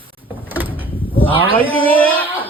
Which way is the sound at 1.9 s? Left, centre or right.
Centre.